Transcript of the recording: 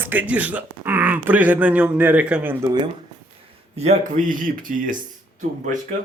Конечно, прыгать на нем не рекомендуем. Як в Єгипті, є тумбочка.